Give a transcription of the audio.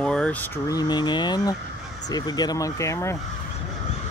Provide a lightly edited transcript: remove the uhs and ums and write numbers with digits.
More streaming in. See if we get them on camera.